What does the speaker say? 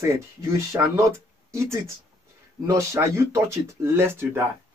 Said, "You shall not eat it, nor shall you touch it, lest you die."